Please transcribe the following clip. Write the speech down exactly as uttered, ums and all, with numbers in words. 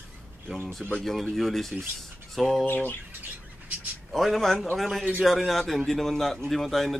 Yung si Bagyong Ulysses. So, okay naman, okay naman yung aviary natin. Hindi naman na, hindi naman tayo na